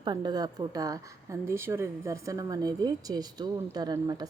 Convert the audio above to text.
పండుగ పూట నందీశ్వరుడి దర్శనం అనేది చేస్తూ ఉంటారనమాట.